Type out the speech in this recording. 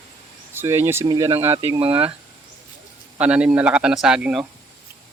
So yan yung similya ng ating mga pananim na lakatan na saging, no.